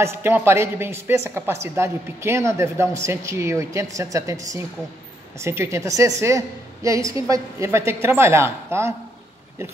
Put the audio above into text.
Mas tem uma parede bem espessa, capacidade pequena, deve dar uns 180, 175, 180 cc, e é isso que ele vai ter que trabalhar, tá? Ele